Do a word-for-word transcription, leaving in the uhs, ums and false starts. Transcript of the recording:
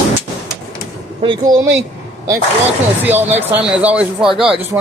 Pretty cool to me. Thanks for watching. We'll see you all next time. And as always, before I go, I just want